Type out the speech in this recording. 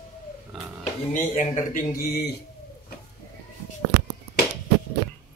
Ini yang tertinggi.